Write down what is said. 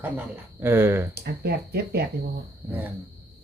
คันนั้นล่ะ เออ อัน878นี่บ่ แม่น